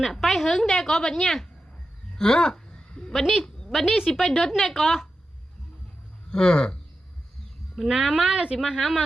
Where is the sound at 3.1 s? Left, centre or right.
Centre.